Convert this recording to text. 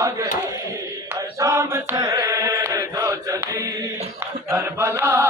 गई, शाम से जो चली करबला।